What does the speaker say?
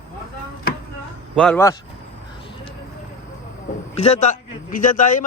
Var var. Bir de dayıma.